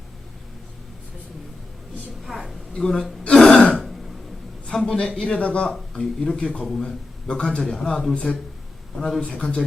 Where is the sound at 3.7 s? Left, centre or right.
Centre.